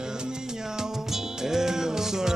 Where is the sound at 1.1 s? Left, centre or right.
Centre.